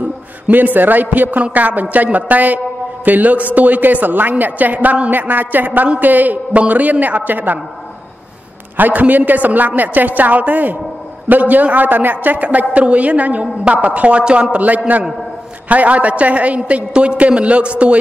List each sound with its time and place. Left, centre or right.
0.5 s a woman's voice: right
5.1 s a woman's voice: right
8.7 s a woman's voice: right